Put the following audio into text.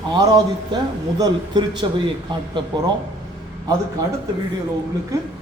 ஆராதித்த முதல் திருச்சபையை காட்ட போகிறோம். அதுக்கு அடுத்த வீடியோவில் உங்களுக்கு.